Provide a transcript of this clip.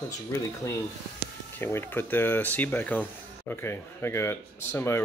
Looks really clean. Can't wait to put the seat back on. Okay, I got semi.